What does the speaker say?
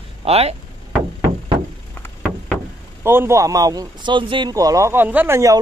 Đấy. Tôn vỏ mỏng, sơn zin của nó còn rất là nhiều.